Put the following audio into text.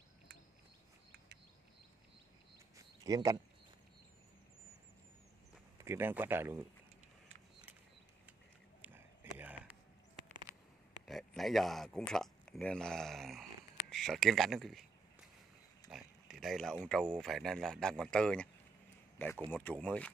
Kiến cắn. Kiến cắn quá trời luôn. Thì đấy, nãy giờ cũng sợ nên là sợ kiến cắn đó quý vị. Đấy, thì đây là ông trâu phải nên là đang còn tơ nha. Đấy, của một chủ mới.